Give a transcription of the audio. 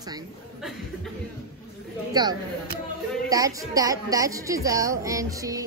Sign. Go. That's Giselle, and she